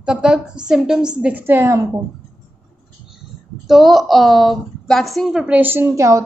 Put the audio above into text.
तब तक सिम्टम्स दिखते हैं हमको। तो वैक्सीन प्रिपरेशन क्या होता?